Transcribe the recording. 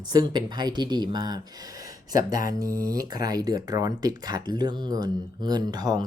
ซึ่งเป็นไพ่ที่ดีมาก สัปดาห์นี้ใครเดือดร้อนติดขัดเรื่องเงิน เงินทอง